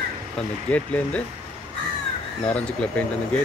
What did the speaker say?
அந்த கேட்லேருந்து இந்த orange colour paint அந்த கேட்.